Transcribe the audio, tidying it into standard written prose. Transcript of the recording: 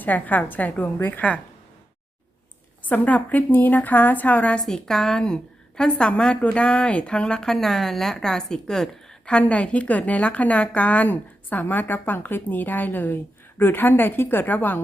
แชร์ข่าวแชร์ดวงด้วยค่ะ สำหรับคลิปนี้นะคะ ชาวราศีกันย์ท่านสามารถดูได้ทั้งลัคนาและราศีเกิด ท่านใดที่เกิดในลัคนากันย์สามารถรับฟังคลิปนี้ได้เลย หรือท่านใดที่เกิดระหว่าง